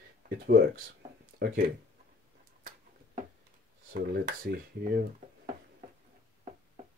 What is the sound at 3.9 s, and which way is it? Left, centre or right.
Speech, right.